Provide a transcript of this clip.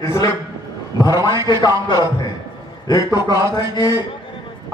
इसलिए भरमाई के काम करत हैं। एक तो कहते हैं कि।